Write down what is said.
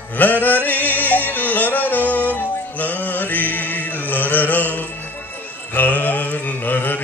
La-da-dee, la-da-dum, la-dee, la-da-dum, la-la-da-dee.